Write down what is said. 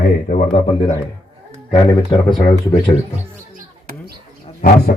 आहे, ते वर्धापन दिन आहे, त्यानिमित्तानं आपण सगळ्यांना शुभेच्छा देतो. आज.